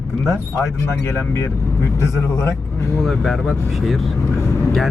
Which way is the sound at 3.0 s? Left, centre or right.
Centre.